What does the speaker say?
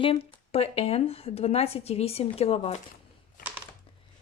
PN 12,8 кВт.